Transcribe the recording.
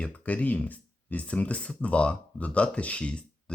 Є така рівність. 82 додати 6.